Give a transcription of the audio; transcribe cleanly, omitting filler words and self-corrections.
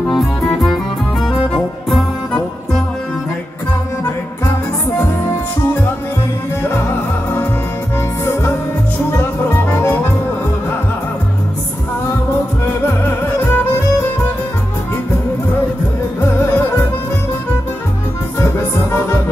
Opa, opa, neka, neka, sve ću da dam, sve ću da prodam, samo tebe i tebe, tebe, tebe samo da.